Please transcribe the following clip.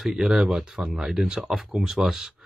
Here wat van heidense afkoms was.